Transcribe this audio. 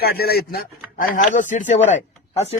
काढलेला आहे इथनं आणि हा जो सीड सेवर आहे, हा सीड.